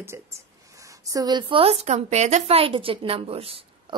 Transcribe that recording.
Digits. So we'll first compare the 5-digit numbers.